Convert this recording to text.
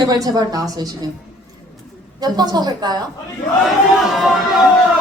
제발 제발 나왔어요 지금. 몇 번 뽑을까요?